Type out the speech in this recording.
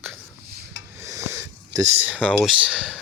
Десь, а ось.